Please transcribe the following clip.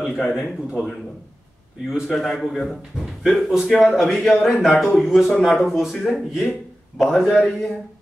Al-Qaeda in 2001। तो US का attack हो गया था। फिर उसके बाद अभी क्या हो रहा है, नाटो, यूएस और नाटो फोर्सेज है ये बाहर जा रही है।